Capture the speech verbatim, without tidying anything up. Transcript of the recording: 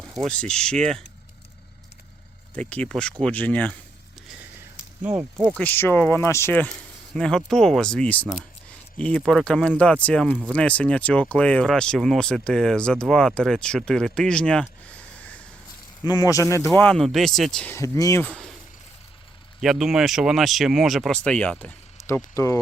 Ось іще такі пошкодження. Ну, поки що вона ще не готова, звісно. І по рекомендаціям внесення цього клею краще вносити за два-чотири тижні. Ну, може, не два, ну десять днів. Я думаю, що вона ще може простояти. Тобто.